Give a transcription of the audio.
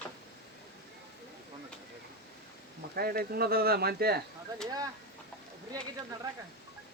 ಮಕ ಇಡೈತಿ ನೋಡದ ಮಂತೆ. ಫ್ರೀ ಆಗೈತೆ ನಡ್ರಾಕ.